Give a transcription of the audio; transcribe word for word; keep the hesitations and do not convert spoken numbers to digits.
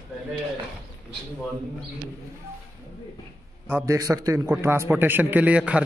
आप देख सकते हैं इनको ट्रांसपोर्टेशन के लिए खर्च।